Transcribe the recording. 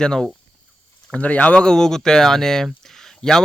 ನಾವು ಅಂದರೆ ಯಾವಾಗ ಹೋಗುತ್ತೆ ಆನೆ, ಯಾವ.